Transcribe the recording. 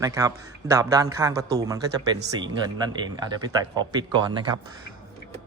นะครับดาบด้านข้างประตูมันก็จะเป็นสีเงินนั่นเองอ่ะเดี๋ยวพี่ต่ายขอปิดก่อนนะครับ